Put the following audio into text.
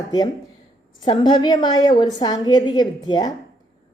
ആദ്യം സംഭവ്യമായ ഒരു സാങ്കേതിക വിദ്യ.